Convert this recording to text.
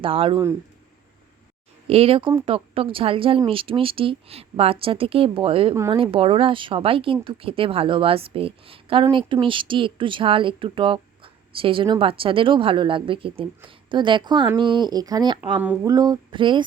দারুণ। এইরকম টকটক ঝাল ঝাল মিষ্টি মিষ্টি বাচ্চা থেকে মানে বড়রা সবাই কিন্তু খেতে ভালোবাসবে, কারণ একটু মিষ্টি, একটু ঝাল, একটু টক, সেই জন্য বাচ্চাদেরও ভালো লাগবে খেতে। তো দেখো আমি এখানে আমগুলো ফ্রেশ।